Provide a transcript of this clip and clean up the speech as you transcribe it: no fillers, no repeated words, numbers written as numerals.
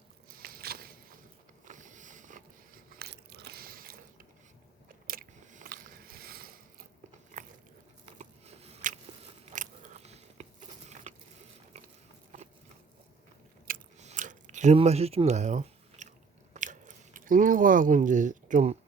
기름 맛이 좀 나요. 생긴 거하고 이제 좀.